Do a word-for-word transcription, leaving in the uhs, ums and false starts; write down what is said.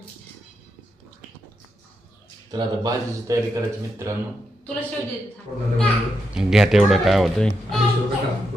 तर आता भाजीची तयारी करायची मित्रांनो. तुला शेव देते थांब. घ्या तेवढं काय होतंय. अडीचशे रुपये का?